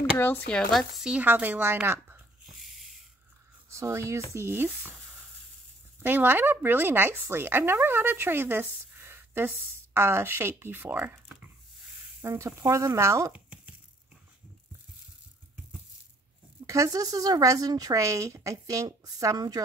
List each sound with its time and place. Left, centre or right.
0.7 s speech: centre
1.2 s speech: right
1.9 s a sound: right
2.4 s a sound: centre
3.7 s speech: right
4.5 s speech: right
6.0 s speech: right
12.4 s speech: right
13.3 s a sound: right
16.6 s a woman's voice: right